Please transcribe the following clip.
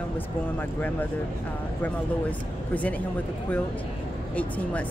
Was born, my grandmother, Grandma Lois, presented him with a quilt. 18 months.